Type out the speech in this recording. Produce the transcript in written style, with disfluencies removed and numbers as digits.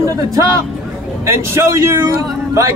To the top and show you my